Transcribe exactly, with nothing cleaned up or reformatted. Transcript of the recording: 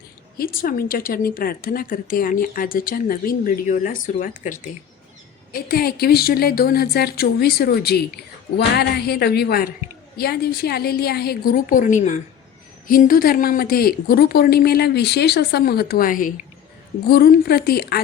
हीच स्वामींच्या चरणी प्रार्थना करते आणि आजच्या नवीन व्हिडिओला सुरुवात करते. येत्या एकवीस जुलै दोन हजार चोवीस रोजी वार आहे रविवार. या दिवशी आलेली आहे गुरुपौर्णिमा. हिंदू धर्मामध्ये गुरुपौर्णिमेला विशेष असं महत्त्व आहे. गुरूंप्रती.